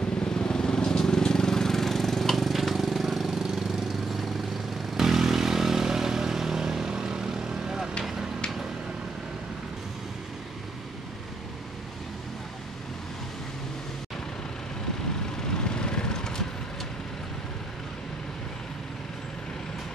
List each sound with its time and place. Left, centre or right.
0.2 s vehicle: left; by 2.7 s centre
2.7 s jackhammer: centre
3.3 s engine: centre
4.9 s vehicle: centre
15.5 s vehicle: left